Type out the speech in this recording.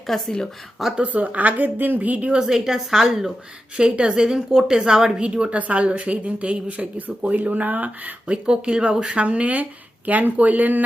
ছিল। অথচ আগের দিন ভিডিও যেটা ছাড়লো, সেইটা যেদিন কোর্টে যাওয়ার ভিডিওটা ছাড়লো, সেই দিন তো এই বিষয়ে কিছু কইলো না। ওই কোকিল বাবুর সামনে কেন কইলেন না?